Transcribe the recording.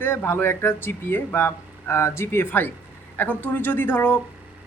ভালো একটা জিপিএ বা জিপিএ 5। এখন তুমি যদি ধরো